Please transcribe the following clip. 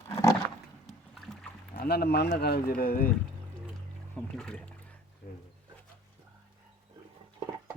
அண்ணாண்ட மண்ணை கலவைக்கிறது.